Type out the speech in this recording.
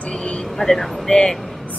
までなので。